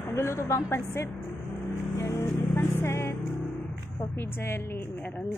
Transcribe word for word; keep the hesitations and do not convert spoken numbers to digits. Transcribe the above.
Magluluto ba ang pansit? Yan, pansit, coffee jelly, meron.